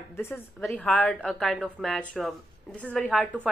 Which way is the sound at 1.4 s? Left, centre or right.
Centre.